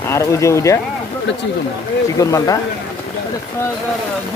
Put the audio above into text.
আর ওই যে ওইটা? ওটা চিকন। চিকন মালটা?